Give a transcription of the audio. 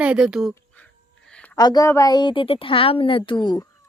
नाही तर तू. अगं बाई, तिथे थांब ना तू.